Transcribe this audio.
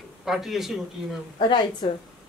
Party जैसी होती है ma'am. Right sir.